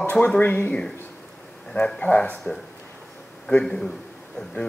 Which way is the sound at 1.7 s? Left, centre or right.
Centre.